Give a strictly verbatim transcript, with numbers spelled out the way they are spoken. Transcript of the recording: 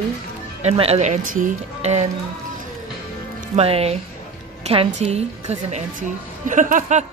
And my other auntie and my canty cousin auntie.